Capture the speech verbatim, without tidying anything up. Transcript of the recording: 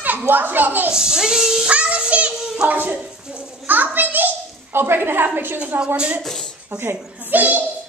Wash it off. Polish it. Polish it. Open it. Oh, break it in half. Make sure there's not worm in it. Okay. See?